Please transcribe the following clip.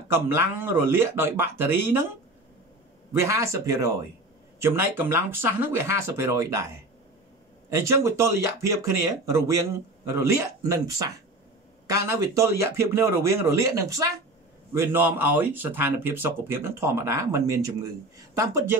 កម្លាំងរលាកដោយបាក់តេរីហ្នឹងវា50%ចំណែកកម្លាំងផ្សះហ្នឹងវា50%ដែរ។ អញ្ចឹងវាតុល្យភាពគ្នារវាងរលាកនិងផ្សះ។ កាលណាវាតុល្យភាពគ្នារវាងរលាកនិងផ្សះ វានាំឲ្យស្ថានភាពសុខភាពនឹងធម្មតា មិនមានជំងឺ។ តាមពិតយើង